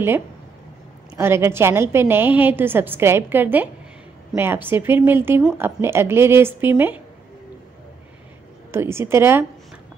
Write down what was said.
और अगर चैनल पे नए हैं तो सब्सक्राइब कर दें। मैं आपसे फिर मिलती हूँ अपने अगले रेसिपी में। तो इसी तरह।